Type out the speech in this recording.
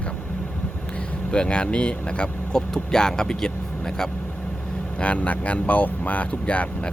ครับ เพื่องานนี้นะครับครบทุกอย่างครับพี่กิตนะครับ งานหนักงานเบามาทุกอย่างนะ